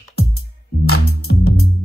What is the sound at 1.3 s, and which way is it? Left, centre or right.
Music, left.